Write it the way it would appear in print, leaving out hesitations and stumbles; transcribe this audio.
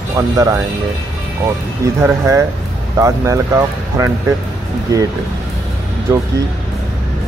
अंदर आएंगे। और इधर है ताजमहल का फ्रंट गेट, जो कि।